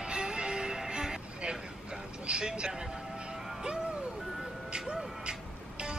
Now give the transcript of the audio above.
네. 약간 좀 추임새. 그러면은.